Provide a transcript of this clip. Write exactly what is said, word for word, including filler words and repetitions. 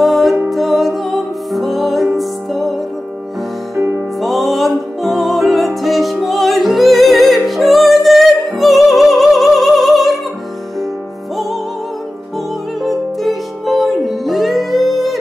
Blätter am Fenster, wann halt ich mein Liebchen im Arm? Wann halt ich mein Liebchen?